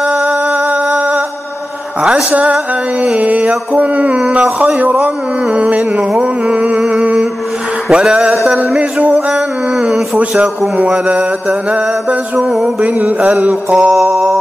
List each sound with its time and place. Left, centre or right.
0.0 s humming: right
0.9 s a sound: right
2.3 s music: right
12.4 s music: centre